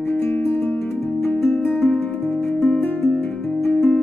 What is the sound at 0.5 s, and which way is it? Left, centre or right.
Music, left.